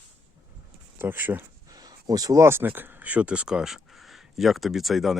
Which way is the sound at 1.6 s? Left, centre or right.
Right.